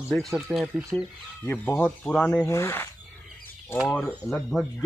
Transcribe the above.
देख सकते हैं पीछे, ये बहुत पुराने हैं और लगभग।